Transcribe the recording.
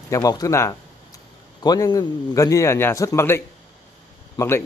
Nhạc mộc tức là có những gần như là nhà xuất mặc định.